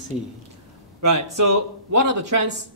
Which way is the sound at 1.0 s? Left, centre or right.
Right.